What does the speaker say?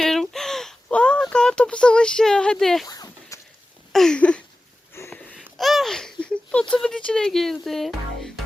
Aa, kartopu savaşı hadi. Ah, potumun içine girdi.